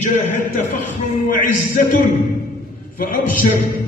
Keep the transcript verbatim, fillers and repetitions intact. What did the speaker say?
جاهدت فخر وعزة، فأبشر.